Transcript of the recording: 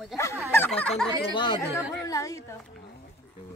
Estas están reprobadas. Por un ladito.